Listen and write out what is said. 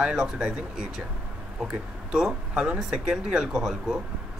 Mild oxidizing agent. Okay, तो हम लोगों ने सेकेंडरी अल्कोहल को